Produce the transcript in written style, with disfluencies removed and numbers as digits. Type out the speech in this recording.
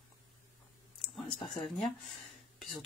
Bon, j'espère que ça va venir. Puis surtout,